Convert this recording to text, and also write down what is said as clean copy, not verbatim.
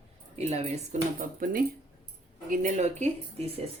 ఇలా వేసుకున్న పప్పుని గిన్నెలోకి తీసేసుకుందాం.